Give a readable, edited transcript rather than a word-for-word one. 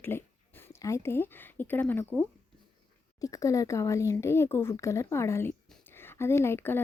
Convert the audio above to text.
అయితే ఇక్కడ మనకు థిక్ కలర్ కావాలి అంటే ఎక్కువ ఫుడ్ కలర్ వాడాలి. అదే లైట్ కలర్.